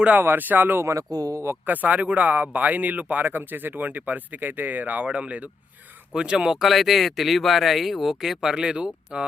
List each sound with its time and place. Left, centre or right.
0.2 s speech: right
0.9 s speech: right
1.6 s speech: right